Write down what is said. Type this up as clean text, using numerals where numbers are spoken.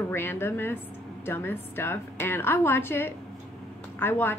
Randomest, dumbest stuff, and I watch it.